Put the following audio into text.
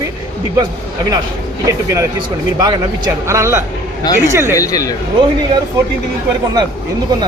Big boss Avinash ticket finale తీసుకోండి, మీరు బాగా నవ్వించారు అని అలా గెలిచెళ్ళాడు. రోహిణి గారు 14th week వరకు ఉన్నారు. ఎందుకున్నారు?